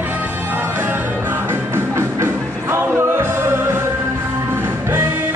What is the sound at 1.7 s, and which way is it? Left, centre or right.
Music, right.